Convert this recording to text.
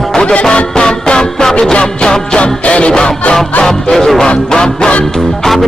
With the bump, bump, bump, bump, he jump, jump, jump, and he bump, bump, bump, there's a rump, rump, rump. Hopping.